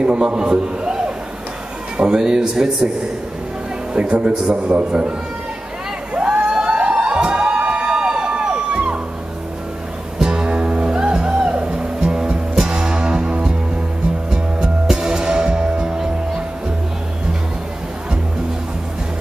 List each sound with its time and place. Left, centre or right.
0.0 s a man's voice: right
3.9 s speech: right
6.1 s crowd: right
10.1 s music: centre